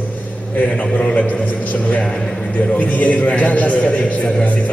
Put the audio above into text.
No, però l'ho letto a 19 anni, quindi ero quindi già alla scadenza quasi.